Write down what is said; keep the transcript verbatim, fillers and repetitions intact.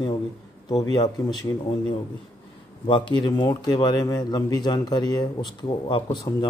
नहीं होगी तो भी आपकी मशीन ऑन नहीं होगी। बाकी रिमोट के बारे में लंबी जानकारी है, उसको आपको समझा।